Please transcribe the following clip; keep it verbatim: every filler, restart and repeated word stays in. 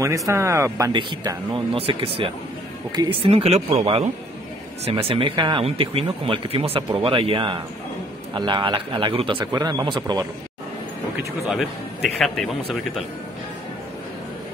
En esta bandejita, no, no sé qué sea. Ok, este nunca lo he probado. Se me asemeja a un tejuino como el que fuimos a probar allá a la, a la, a la gruta, ¿se acuerdan? Vamos a probarlo. Ok, chicos, a ver, tejate, vamos a ver qué tal.